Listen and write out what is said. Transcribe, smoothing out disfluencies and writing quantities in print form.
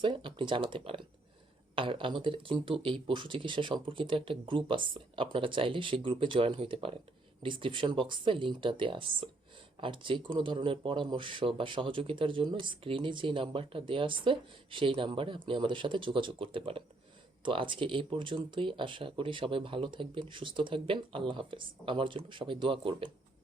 আপনি জানাতে পারেন। আর আমাদের কিন্তু এই পশু চিকিৎসা সম্পর্কিত একটা গ্রুপ আছে, আপনারা চাইলে সেই গ্রুপে জয়েন হইতে পারেন। ডিসক্রিপশন বক্সে লিঙ্কটা দেওয়া আছে। আর যে কোনো ধরনের পরামর্শ বা সহযোগিতার জন্য স্ক্রিনে যেই নাম্বারটা দেওয়া আছে সেই নাম্বারে আপনি আমাদের সাথে যোগাযোগ করতে পারেন। তো আজকে এই পর্যন্তই। আশা করি সবাই ভালো থাকবেন, সুস্থ থাকবেন। আল্লাহ হাফেজ। আমার জন্য সবাই দোয়া করবেন।